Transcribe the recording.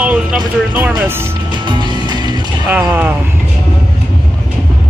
Those numbers are enormous. Ah.